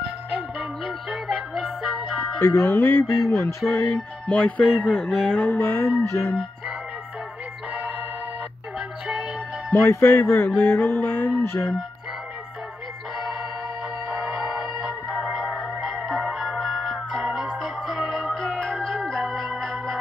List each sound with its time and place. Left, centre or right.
1.1 s music: centre
2.4 s music: left
2.7 s music: left
3.3 s music: left
3.7 s music: left
4.6 s speech: centre
4.9 s music: centre
6.0 s music: left
8.7 s music: centre
9.7 s music: left
14.0 s music: centre
17.5 s organ: centre